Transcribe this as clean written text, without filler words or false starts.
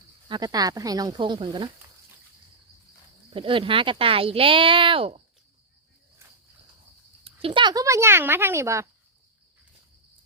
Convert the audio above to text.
เอากระตาไปให้น้องทงเพิ่นกันเนาะ เพิ่นเอิ้นหากระตาอีกแล้ว จิมเจ้าคือบ่ย่างมาทางนี้บ่?